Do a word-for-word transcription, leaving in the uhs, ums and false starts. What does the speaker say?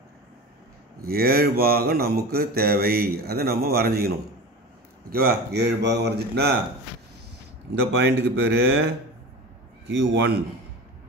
ஏழு பாகம் நமக்கு தேவை. அதை நம்ம வரைஞ்சிக்கணும். ஓகேவா? ஏழு பாகம் வரைஞ்சிட்டுனா இந்த பாயிண்ட்டுக்கு பேர் கியூ ஒன்.